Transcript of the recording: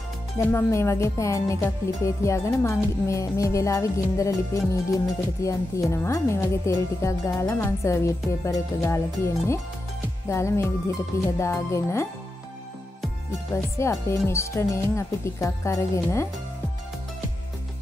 දැන් මම මේ වගේ පෑන් එකක් ලිපේ තියාගෙන මං මේ වෙලාවේ ගින්දර ලිපේ මීඩියම් එකට තියන් තියෙනවා. මේ වගේ තෙල් ටිකක් ගාලා මං සර්වියට් පේපර් එක ගාලා තියෙන්නේ. ගාලා මේ විදිහට පිහදාගෙන ඊට පස්සේ අපේ මිශ්‍රණයෙන් අපි ටිකක් අරගෙන.